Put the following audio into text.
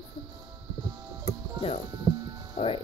No. Alright.